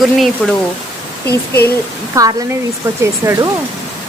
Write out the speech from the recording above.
ముగ్గురిని ఇప్పుడు తీసుకెళ్ళి కార్లోనే తీసుకొచ్చేసాడు.